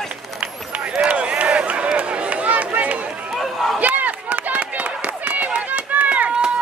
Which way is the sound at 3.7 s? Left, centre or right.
Right.